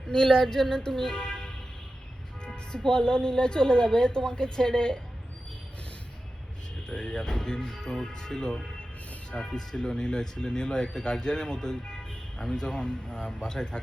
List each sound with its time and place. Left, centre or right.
0.1 s speech: left
2.7 s speech: left
6.8 s speech: left